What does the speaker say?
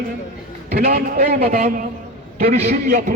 Plan olmadan dönüşüm yapılan.